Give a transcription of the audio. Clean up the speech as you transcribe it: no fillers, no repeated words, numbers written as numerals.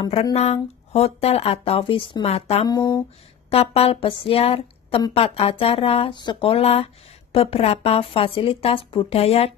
Renang, hotel atau wisma tamu, kapal pesiar, tempat acara, sekolah, beberapa fasilitas budaya.